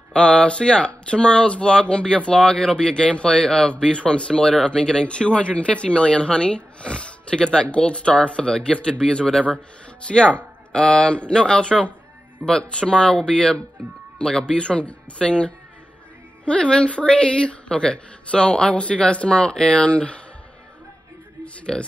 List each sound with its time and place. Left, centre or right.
0.1 s speech: left
21.7 s speech: centre